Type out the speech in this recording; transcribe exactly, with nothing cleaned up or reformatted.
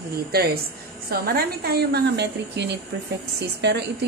liters. So, marami tayong mga metric unit prefixes, pero ito